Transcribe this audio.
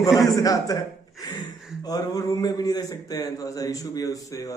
वहां से आता है। और वो रूम में भी नहीं रह सकते हैं, थोड़ा सा इशू भी है उससे।